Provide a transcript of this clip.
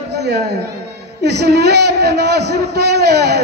है, इसलिए मुनासिब तो यह है।